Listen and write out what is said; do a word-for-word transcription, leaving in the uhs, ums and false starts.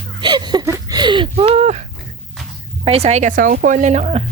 โอ้ ไปใช้กับสองคนเลยเนาะ